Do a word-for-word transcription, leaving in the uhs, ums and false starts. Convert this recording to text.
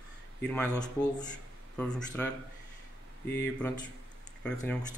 Ir mais aos polvos para vos mostrar. E pronto, espero que tenham gostado.